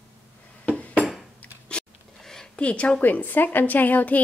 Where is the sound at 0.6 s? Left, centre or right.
Left.